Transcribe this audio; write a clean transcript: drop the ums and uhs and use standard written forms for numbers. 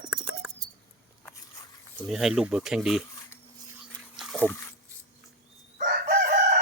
ตัวนี้ให้ลูกเบิกแข้งดี คม